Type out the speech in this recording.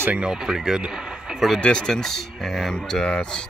Signal pretty good for the distance, and it's